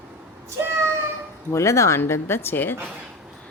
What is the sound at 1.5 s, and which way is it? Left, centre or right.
Speech, left.